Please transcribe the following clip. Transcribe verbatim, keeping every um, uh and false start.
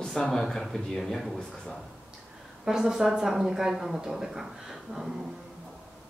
Саме Carpe Diem, як би ви сказали? Перш за все, це унікальна методика. Ем,